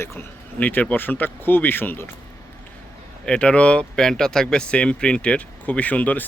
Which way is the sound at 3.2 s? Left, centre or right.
Centre.